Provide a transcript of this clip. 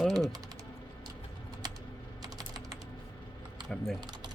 อ แป๊บหนึ่ง